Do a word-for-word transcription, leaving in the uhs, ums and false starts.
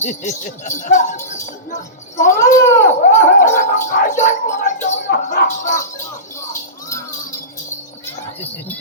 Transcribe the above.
बाबा, अरे मग काय?